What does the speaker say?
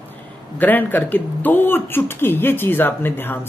Grind करके 2 चुटकी, ये चीज़ आपने ध्यान।